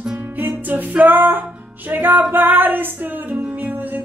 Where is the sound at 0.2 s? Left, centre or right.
Right.